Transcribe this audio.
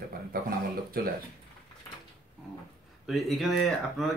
পারেন, তখন আমার লোক চলে আসবে। তো এখানে আপনারা।